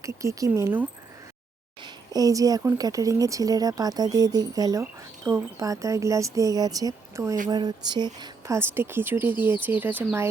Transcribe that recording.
কী কী menu. এই যে এখন ক্যাটারিংয়ের ছেলেরা পাতা দিয়ে গেল, তো পাতার গ্লাস দিয়ে গেছে। তো এবার হচ্ছে ফার্স্টে খিচুড়ি দিয়েছে, এটা হচ্ছে মায়ের।